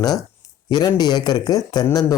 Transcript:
2 ஏக்கருக்கு தென்னந்தோப்பு.